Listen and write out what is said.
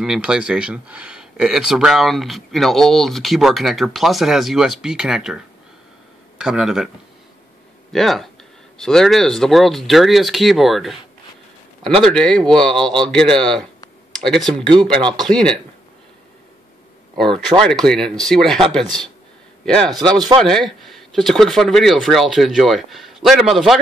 I mean PlayStation. It's a round, you know, old keyboard connector. Plus it has USB connector coming out of it. Yeah. So there it is, the world's dirtiest keyboard. Another day, well, I get some goop and I'll clean it. Or try to clean it and see what happens. Yeah, so that was fun, hey? Just a quick fun video for y'all to enjoy. Later, motherfucker.